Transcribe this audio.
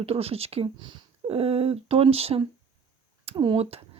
Трошечки тоньше. От.